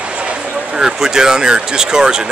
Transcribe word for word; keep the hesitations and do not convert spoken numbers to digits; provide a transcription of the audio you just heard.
Figured I'd put that on there. This car is a